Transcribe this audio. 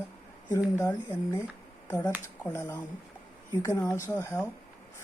இருந்தால் என்னை தொடர்பு கொள்ளலாம். You can also have.